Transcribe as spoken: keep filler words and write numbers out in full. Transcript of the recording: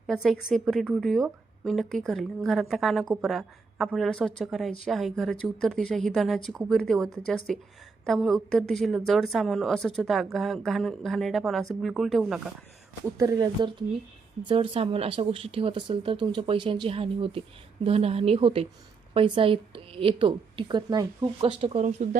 याचा एक separate video मी नक्की करेल. घरातला कानाकोपरा आपल्याला स्वच्छ करायची आहे. घराची उत्तर दिशा ही धनाची कुबेर देवताची असते, त्यामुळे उत्तर दिशेला जड सामान, अस्वच्छता, घा घाण घाणेरडेपणा असं बिलकुल ठेवू नका. उत्तरेला जर तुम्ही जड सामान अशा गोष्टी ठेवत असाल तर तुमच्या पैशांची हानी होते, धनहानी होते, पैसा येत येतो टिकत नाही. खूप कष्ट करूनसुद्धा.